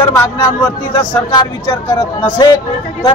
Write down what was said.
मागण्यांवरती जर सरकार विचार करत नसेल तर.